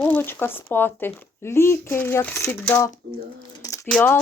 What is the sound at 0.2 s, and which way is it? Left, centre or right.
A woman's voice, left.